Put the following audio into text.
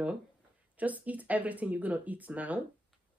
Just eat everything you're gonna eat now.